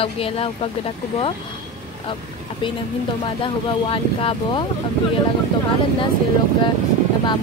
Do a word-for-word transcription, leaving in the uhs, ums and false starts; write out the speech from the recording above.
Gela upak gedak kubo api nang hindo mada huba wan ka bo ambi gela gom to balan na silok.